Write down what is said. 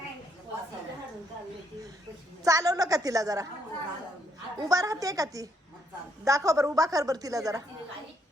चालवलं का तिला जरा? उभा राहते का ती? दाखव बरं, उभा कर बरं तिला जरा.